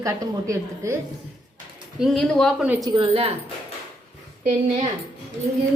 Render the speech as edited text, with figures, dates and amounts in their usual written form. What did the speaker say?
கட்டம் போட்டு எடுத்துட்டு இங்கேருந்து ஓப்பன் வச்சுக்கணும்ல 10, இங்கேருந்து.